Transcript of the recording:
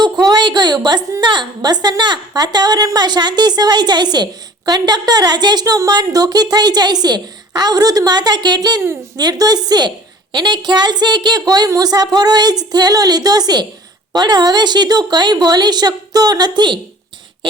ખોવાઈ ગયું. બસના વાતાવરણમાં શાંતિ છવાઈ જાય છે. કંડક્ટર રાજેશનું મન દુઃખી થઈ જાય છે. આ વૃદ્ધ માતા કેટલી નિર્દોષ છે. એને ખ્યાલ છે કે કોઈ મુસાફરોએ જ થેલો લીધો છે, પણ હવે સીધું કંઈ બોલી શકતો નથી.